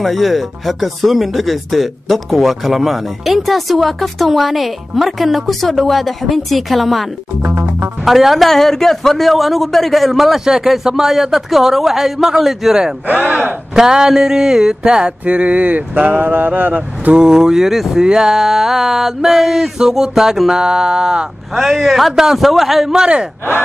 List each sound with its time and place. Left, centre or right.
0.0 s speech: centre
7.4 s music: right
8.0 s speech: centre
8.5 s speech: centre
10.4 s a sound: centre
13.0 s mantra: right
13.7 s mantra: centre; by 17.1 s right
17.1 s a sound: centre
18.0 s a sound: centre
21.5 s speech: centre